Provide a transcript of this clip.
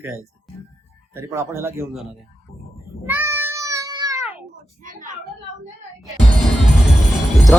खेळायचं, तरी पण आपण ह्याला घेऊन जाणार आहे. मित्रांनो.